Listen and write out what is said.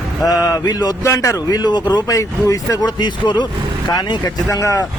వీళ్ళు వద్దంటారు, వీళ్ళు ఒక రూపాయి ఇస్తే కూడా తీసుకోరు. కానీ ఖచ్చితంగా.